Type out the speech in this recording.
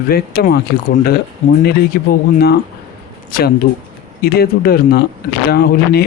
വ്യക്തമാക്കിക്കൊണ്ട് മുന്നിലേക്ക് പോകുന്ന ചന്തു ഇതേ തുടർന്ന് രാഹുലിനെ